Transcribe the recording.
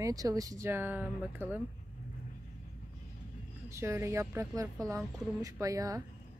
Çalışacağım bakalım. Şöyle yapraklar falan kurumuş bayağı.